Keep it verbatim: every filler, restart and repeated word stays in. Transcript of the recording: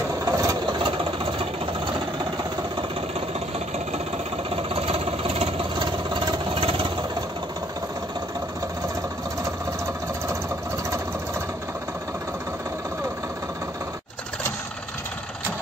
(no speech)